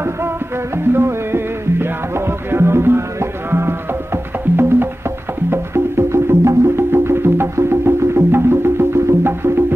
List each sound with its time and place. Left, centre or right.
0.9 s music: right